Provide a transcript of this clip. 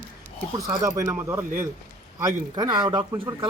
ఇప్పుడు సాదా బైనామా ద్వారా లేదు, ఆగింది. కానీ ఆ డాక్యుమెంట్స్ కూడా.